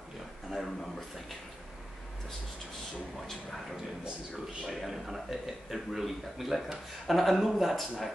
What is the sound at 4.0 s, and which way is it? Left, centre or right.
Speech, centre.